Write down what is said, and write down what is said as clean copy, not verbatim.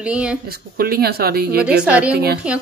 इसको खुली हैं सारी, ये मुझे सारी अंगूठियां।